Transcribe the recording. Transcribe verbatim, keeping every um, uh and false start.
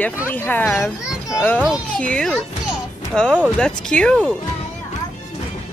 Definitely have. Oh, cute. Oh, that's cute.